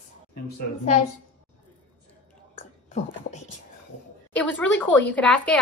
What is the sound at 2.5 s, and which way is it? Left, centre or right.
Whispering, left.